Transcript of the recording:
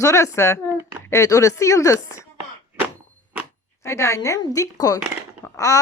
Orası. Evet, orası yıldız. Hadi annem dik koy.